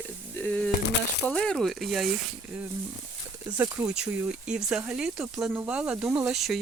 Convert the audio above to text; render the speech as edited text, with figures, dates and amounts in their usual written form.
На шпалеру я їх закручую і взагалі-то планувала, думала, що